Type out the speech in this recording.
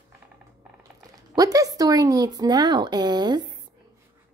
What this story needs now is